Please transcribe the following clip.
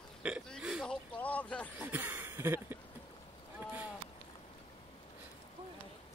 Det gick inte att hoppa av där.